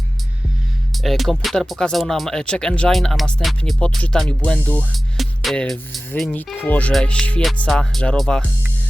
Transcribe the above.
Komputer pokazał nam check engine, a następnie po odczytaniu błędu wynikło, że świeca żarowa.